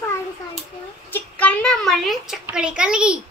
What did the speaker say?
चिक्कड़ में मरने चक्कर निकल गई।